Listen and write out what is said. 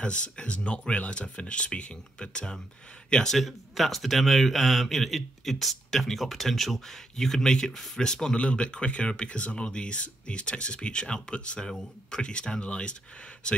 has not realized I've finished speaking. But yeah, so that's the demo. You know, it's definitely got potential. You could make it respond a little bit quicker because a lot of these text-to-speech outputs, they're all pretty standardized. So